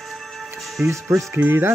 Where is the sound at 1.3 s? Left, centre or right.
Right.